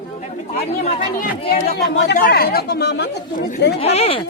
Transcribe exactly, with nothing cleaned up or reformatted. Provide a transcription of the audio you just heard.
নিয়ে মাথা নিয়ে এরকম মজা করে। এরকম আমাকে তুমি হ্যাঁ।